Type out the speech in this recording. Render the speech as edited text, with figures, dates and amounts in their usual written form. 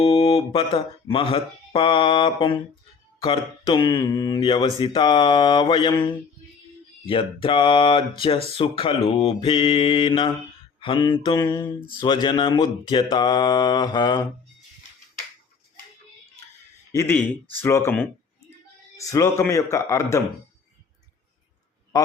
బత మహత్పాపం కర్తుం వ్యవసితా వయం యద్రాజ్య సుఖలోభేన హంతుం స్వజనముద్యతాః. ఇది శ్లోకము. శ్లోకము యొక్క అర్థం.